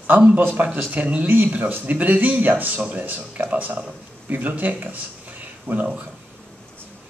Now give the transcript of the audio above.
Ambas partes tienen libros, librerías sobre eso que ha pasado, bibliotecas, una hoja.